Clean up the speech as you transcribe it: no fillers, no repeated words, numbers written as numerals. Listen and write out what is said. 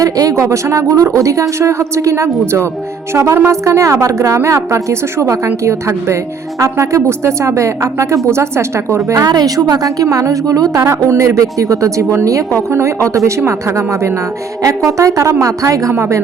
এই গবেষণাগুলোর অধিকাংশই হচ্ছে কিনা গুজব। সবার মাঝখানে আবার গ্রামে আপনার কিছু শুভাকাঙ্ক্ষীও থাকবে, আপনাকে বুঝতে চাবে, আপনাকে বোঝার চেষ্টা করবে। আর এই শুভাকাঙ্ক্ষী মানুষগুলো তারা অন্যের ব্যক্তিগত জীবন নিয়ে কখনোই অত বেশি মাথা ঘামাবে না, এক কথায় তারা মাথায় ঘামাবে।